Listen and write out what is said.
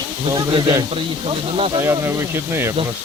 Добрий день. Приїхали до нас. А я на вихідні, я просто.